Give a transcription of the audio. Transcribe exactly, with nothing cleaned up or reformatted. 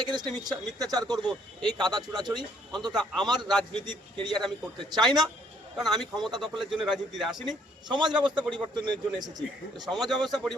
এগেনস্টে মিথ্যাচার করব, এই কাদা ছোড়াছড়ি অন্তত আমার রাজনৈতিক কেরিয়ার আমি করতে চাই না। কারণ আমি ক্ষমতা দখলের জন্য রাজনীতিতে আসিনি, সমাজ ব্যবস্থা পরিবর্তনের জন্য এসেছি। সমাজ ব্যবস্থা।